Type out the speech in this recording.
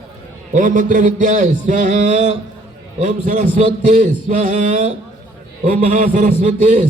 ఓం మంత్ర విద్యాయ స్వాహ. ఓం సరస్వత్యై స్వాహ. ఓం మహాసరస్వతి.